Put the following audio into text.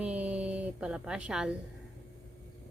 Palapasyal.